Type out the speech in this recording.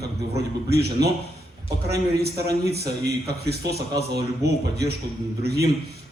Как бы вроде бы ближе, но, по крайней мере, не сторониться, и как Христос оказывал любовь, поддержку другим.